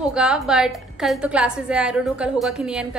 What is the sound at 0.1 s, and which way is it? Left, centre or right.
A woman's voice, centre.